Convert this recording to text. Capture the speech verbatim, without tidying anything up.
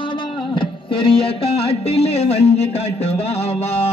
ചെറിയ കാട്ടില് വഞ്ചി കാട്ടുവാവാ.